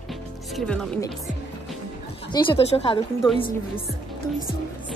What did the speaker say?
Escrever o nome neles. Gente, eu tô chocada com dois livros. Dois livros.